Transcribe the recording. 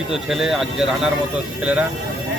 ছেলে আজকে রানার মতো ছেলেরা।